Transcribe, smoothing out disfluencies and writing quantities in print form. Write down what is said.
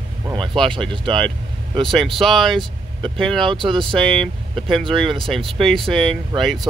Well, my flashlight just died. They're the same size, the pinouts are the same, the pins are even the same spacing, right? So